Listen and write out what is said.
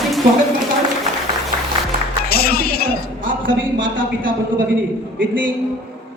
स्वागत करता हूँ। और इसी तरह आप सभी माता पिता, बंधु भगिनी इतनी।